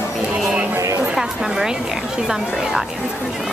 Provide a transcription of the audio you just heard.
Be this cast member right here. She's on parade audience control.